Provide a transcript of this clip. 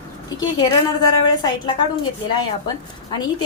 ठीक आहे, हे रनर जरा वेळ साईडला काढून घेतलेला आहे आपण आणि इथे.